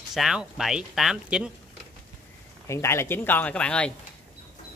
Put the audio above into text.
6, 7, 8, 9. Hiện tại là 9 con rồi các bạn ơi.